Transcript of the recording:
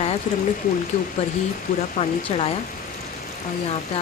फिर हमने फूल के ऊपर ही पूरा पानी चढ़ाया। और यहाँ पे।